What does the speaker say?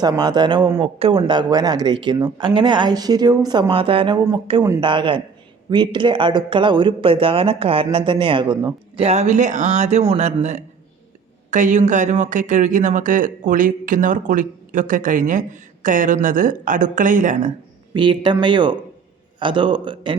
സമാധാനവും ഒക്കെ ഉണ്ടാകുവാൻ ആഗ്രഹിക്കുന്നു. അങ്ങനെ ഐശ്വര്യവും സമാധാനവും ഒക്കെ ഉണ്ടാകാൻ വീട്ടിലെ അടുക്കള ഒരു പ്രധാന കാരണം തന്നെയാകുന്നു. രാവിലെ ആദ്യം ഉണർന്ന് കയ്യും കാലുമൊക്കെ കഴുകി നമുക്ക് കുളിക്കുന്നവർ കുളിയൊക്കെ കഴിഞ്ഞ് കയറുന്നത് അടുക്കളയിലാണ്. വീട്ടമ്മയോ അതോ.